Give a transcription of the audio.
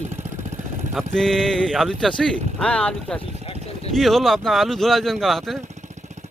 আপনি আলু চাষি? হ্যাঁ, আলু চাষি। কি হলো আপনার আলু ধরা যান কার হাতে?